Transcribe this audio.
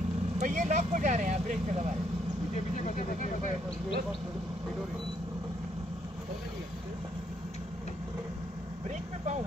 भाई ये लॉक हो जा रहे हैं ब्रेक के दबा रहे। पीछे पीछे ब्रेक पे पाँव।